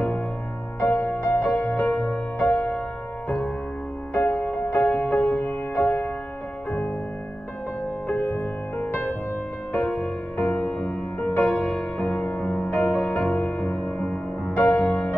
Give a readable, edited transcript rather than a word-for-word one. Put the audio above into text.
(no speech)